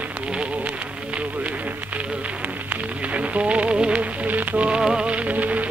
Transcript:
Никто летает.